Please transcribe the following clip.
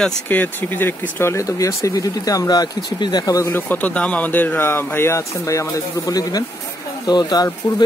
আজকে থ্রি পিসের একটি স্টলে। তো ভিউয়ার্স, এই ভিডিওটিতে আমরা কি থ্রি পিস দেখাবো, এগুলো কত দাম, আমাদের ভাইয়া আছেন, ভাইয়া আমাদের একটু বলে দিবেন। তো তার পূর্বে